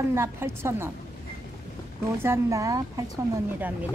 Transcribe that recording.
로잔나 8,000원. 로잔나 8,000원이랍니다.